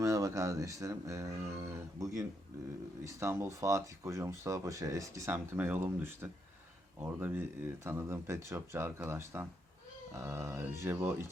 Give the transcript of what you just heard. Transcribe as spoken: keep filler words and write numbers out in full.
Merhaba kardeşlerim. Ee, bugün e, İstanbul Fatih Koca Mustafa Paşa eski semtime yolum düştü. Orada bir e, tanıdığım pet shopçu arkadaştan e, Jebo.